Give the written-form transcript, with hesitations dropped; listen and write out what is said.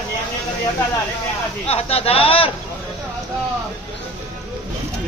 1000.